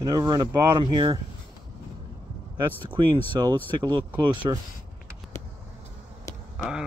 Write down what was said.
And over in the bottom here, that's the queen cell. Let's take a look closer. I